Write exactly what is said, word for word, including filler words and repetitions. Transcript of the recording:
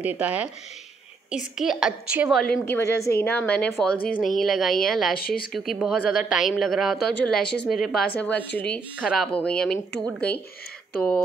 देता है। इसके अच्छे वॉल्यूम की वजह से ही ना मैंने फॉल्सीज नहीं लगाई हैं लैशेज़, क्योंकि बहुत ज़्यादा टाइम लग रहा था और जो लैशेज़ मेरे पास है वो एक्चुअली ख़राब हो गई, I mean टूट गई। तो।